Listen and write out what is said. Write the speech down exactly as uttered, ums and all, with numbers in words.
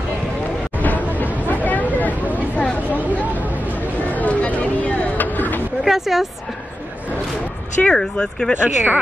Gracias. Cheers. Let's give it a try.